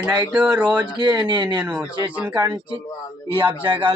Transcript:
Night రోజుకి నేను చేసిన కాడి నుంచి ఈ అభిషేకాలు.